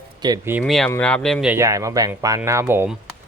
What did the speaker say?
เกรดพรีเมียมนะครับเล่มใหญ่ๆ มาแบ่งปันนะครับผม